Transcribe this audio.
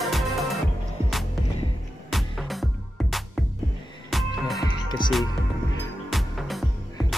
Yeah, you can see.